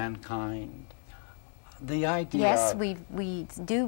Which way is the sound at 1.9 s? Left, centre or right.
Left.